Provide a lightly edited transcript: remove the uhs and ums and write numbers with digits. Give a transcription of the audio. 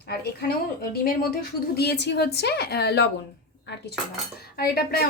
আর এখানেও ডিমের মধ্যে শুধু দিয়েছি হচ্ছে লবণ, আর কিছু না। আর এটা প্রায়